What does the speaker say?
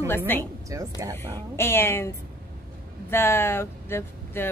Let's sing. Just got some. And the